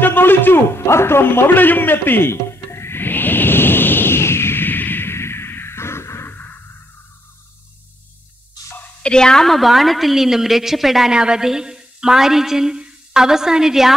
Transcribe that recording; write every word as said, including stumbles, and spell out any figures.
ചെന്നൊളിച്ചു. അസ്ത്രം അവിടെയും എത്തി. രാമബാണത്തിൽ നിന്നും രക്ഷപ്പെടാനാവാതെ മാരീചൻ അവസാന രാ.